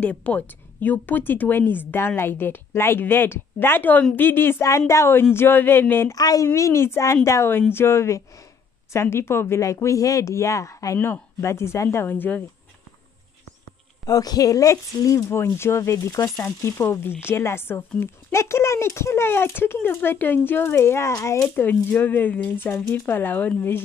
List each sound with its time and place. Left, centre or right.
0.0 s a woman's voice: left
4.6 s speech: left
6.1 s speech: left
11.0 s speech: left
12.1 s a woman's voice: left
14.0 s speech: left
15.2 s speech: left
21.5 s a woman's voice: left